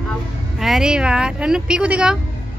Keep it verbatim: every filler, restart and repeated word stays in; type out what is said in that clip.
अरे वाह, रन्नू पीकू दिखाओ।